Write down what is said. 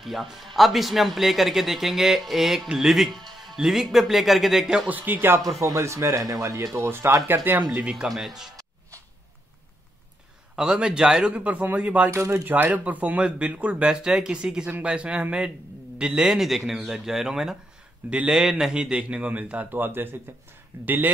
किया। अब इसमें हम प्ले करके देखेंगे एक लिविक पे प्ले करके देखते हैं उसकी क्या परफॉर्मेंस इसमें रहने वाली है। तो स्टार्ट करते हैं हम लिविक का मैच। अगर मैं जायरो की परफॉर्मेंस की बात करूँ तो जायरो परफॉर्मेंस बिल्कुल बेस्ट है, किसी किस्म का इसमें हमें डिले नहीं देखने मिलता, जायरो में ना डिले नहीं देखने को मिलता। तो आप देख सकते हैं डिले।